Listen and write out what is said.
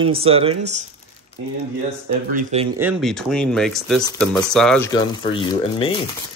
Settings. And yes, everything in between makes this the massage gun for you and me.